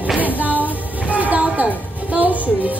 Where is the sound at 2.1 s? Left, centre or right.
Right.